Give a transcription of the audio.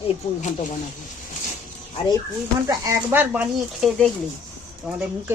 এই পুঁই ঘন্ট বানাবো। আর এই পুঁই ঘন্ট একবার বানিয়ে খেয়ে দেখলেই তোমাদের মুখে।